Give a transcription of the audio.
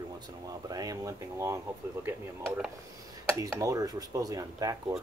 Once in a while, but I am limping along. Hopefully they'll get me a motor. These motors were supposedly on back order.